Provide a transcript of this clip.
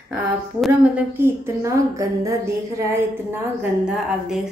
पूरा मतलब कि इतना गंदा दिख रहा है, इतना गंदा आप देख।